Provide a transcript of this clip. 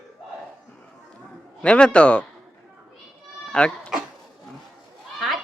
নেবে তো? আর।